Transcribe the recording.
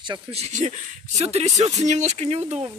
Сейчас все трясется, немножко неудобно.